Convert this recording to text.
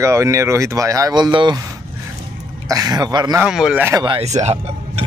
इन्हें रोहित भाई हाय बोल दो। प्रणाम बोल रहा है भाई साहब।